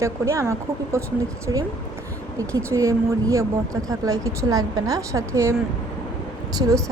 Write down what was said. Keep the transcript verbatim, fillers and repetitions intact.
করি। আমার খুবই পছন্দ খিচুড়ি। খিচুড়ি, মুরগি, ভর্তা থাকলে কিছু লাগবে না। সাথে ছিল।